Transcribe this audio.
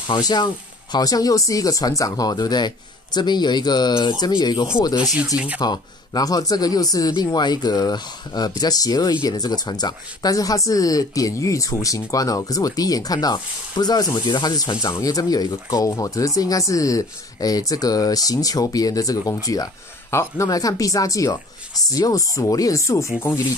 好像又是一个船长哈，对不对？这边有一个获得吸金哈，然后这个又是另外一个比较邪恶一点的这个船长，但是他是典狱处刑官哦。可是我第一眼看到，不知道为什么觉得他是船长，因为这边有一个钩哈，只是这应该是这个刑求别人的这个工具啦。好，那我们来看必杀技哦，使用锁链束缚攻击力。